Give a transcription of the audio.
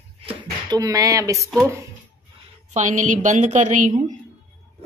तो मैं अब इसको फाइनली बंद कर रही हूँ।